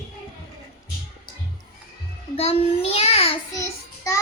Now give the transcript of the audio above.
ગમ્ય, શિસ્ત.